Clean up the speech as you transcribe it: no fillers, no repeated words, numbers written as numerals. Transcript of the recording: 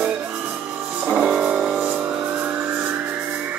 (no speech)